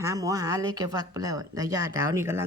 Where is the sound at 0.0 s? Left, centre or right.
Centre.